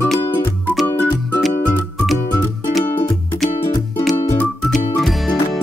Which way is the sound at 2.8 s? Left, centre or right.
Centre.